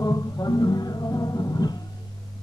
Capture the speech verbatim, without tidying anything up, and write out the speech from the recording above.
Compañero.